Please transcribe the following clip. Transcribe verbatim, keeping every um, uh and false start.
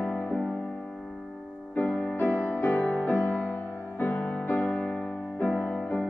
(no speech)